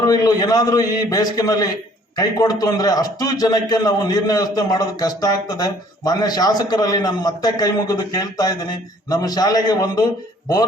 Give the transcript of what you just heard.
ಏನಾದರೂ ಈ ಬೇಸಿಗೆನಲ್ಲಿ ಕೈ ಕೊಡ್ತು ಅಂದರೆ ಅಷ್ಟು ಜನಕ್ಕೆ ನಾವು ನೀರಿನ ವ್ಯವಸ್ಥೆ ಮಾಡೋದು ಕಷ್ಟ ಆಗ್ತದೆ. ಮಾನ್ಯ ಶಾಸಕರಲ್ಲಿ ನಾನು ಮತ್ತೆ ಕೈ ಮುಗಿದು ಕೇಳ್ತಾ ಇದ್ದೀನಿ, ನಮ್ಮ ಶಾಲೆಗೆ ಒಂದು ಬೋರ್.